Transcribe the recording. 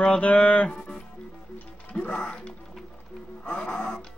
Brother.